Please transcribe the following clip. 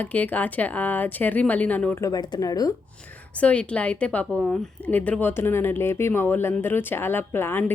Cake ఆ cherry మళ్ళీ నా నోట్లో పెడుతున్నాడు. సో ఇట్లా అయితే పాపం నిద్రపోతున్న నన్ను లేపి మా వాళ్ళందరూ చాలా ప్లాన్డ్.